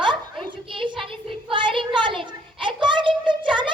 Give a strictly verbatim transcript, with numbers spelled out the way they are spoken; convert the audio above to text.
Education is requiring knowledge. According to Chanakya.